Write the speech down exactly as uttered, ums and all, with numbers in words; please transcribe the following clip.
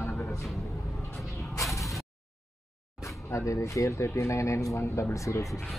നല്ല രസമുണ്ട്. അതെ, K L thirty nine N one double zero six.